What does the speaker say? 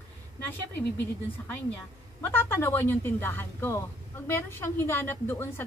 Na syempre bibili dun sa kanya, matatanawan yung tindahan ko. Pag meron siyang hinanap doon sa